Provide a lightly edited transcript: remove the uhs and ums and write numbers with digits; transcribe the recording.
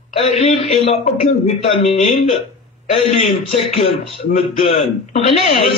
Alim, il n'a aucune vitamine. Alim, ttaken-t medden. Ɣlay.